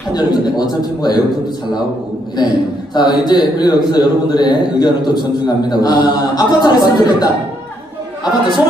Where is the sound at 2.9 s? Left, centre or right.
Left.